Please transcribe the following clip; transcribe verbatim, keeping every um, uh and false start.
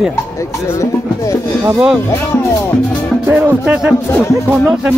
Excelente. A vos. Pero usted, se, usted conoce.